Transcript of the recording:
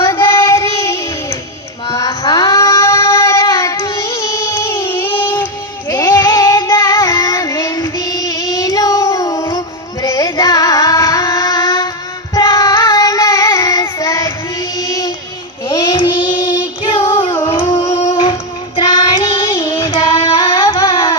മഹാരാജ്ഞി ഖേദമെന്തിനു വൃഥാ പ്രാണസഖി എനിക്കു ത്രാണിദാവ.